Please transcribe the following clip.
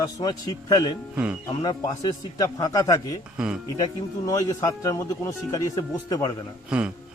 সময় ছিপ ফেলেন, আপনার পাশের সিটটা ফাঁকা থাকে, এটা কিন্তু নয় যে 7টার মধ্যে কোনো শিকারী এসে বসতে পারবে না।